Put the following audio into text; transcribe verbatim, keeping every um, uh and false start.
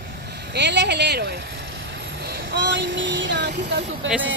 Él es el héroe. Ay, mira, aquí está su bebé.